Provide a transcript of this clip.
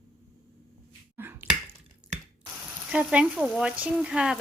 ค่ะ Thanks for watching ค่ะ.